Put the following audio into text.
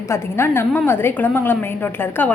பார்த்தீங்கன்னா நம்ம மதுரை குளமங்கலம் மெயின் ரோட்டில் இருக்க.